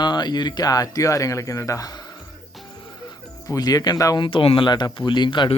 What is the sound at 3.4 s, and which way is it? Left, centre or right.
Speech, left.